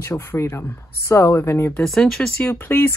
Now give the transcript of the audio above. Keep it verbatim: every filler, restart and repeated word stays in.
Freedom. So if any of this interests you, please